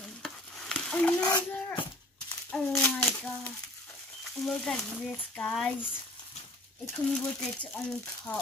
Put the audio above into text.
Another, oh my god. Look at this, guys. It comes with its own cup.